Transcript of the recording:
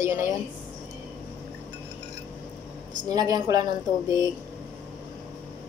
Yun na yun. Tapos nilagyan ko lang ng tubig.